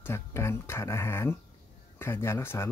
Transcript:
จากการขาดอาหาร ขาดยารักษา